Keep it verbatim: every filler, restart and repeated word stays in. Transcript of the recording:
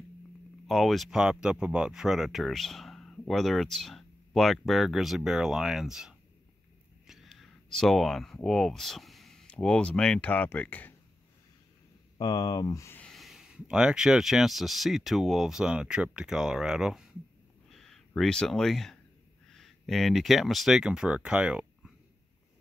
Always popped up about predators, whether it's black bear, grizzly bear, lions, so on. Wolves. Wolves' main topic. Um, I actually had a chance to see two wolves on a trip to Colorado recently, and you can't mistake them for a coyote.